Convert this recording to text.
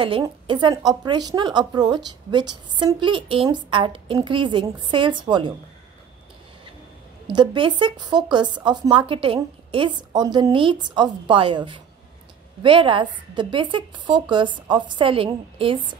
Selling is an operational approach which simply aims at increasing sales volume. The basic focus of marketing is on the needs of buyer, whereas the basic focus of selling is